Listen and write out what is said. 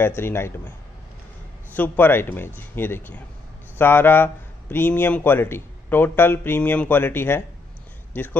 बेहतरीन आइटम है, super item है जी। ये देखिए सारा premium quality, total premium quality है। जिसको।